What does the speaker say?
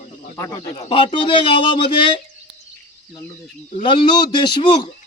पाटोदे गावामध्ये लल्लू देशमुख.